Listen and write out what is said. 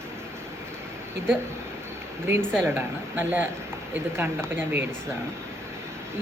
ഇത് ഗ്രീൻ സാലഡാണ്. നല്ല ഇത് കണ്ടപ്പോൾ ഞാൻ മേടിച്ചതാണ്.